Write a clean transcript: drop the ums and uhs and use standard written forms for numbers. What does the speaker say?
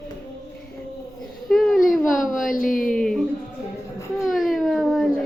ওলে বাবালে, ওলে বাবালে।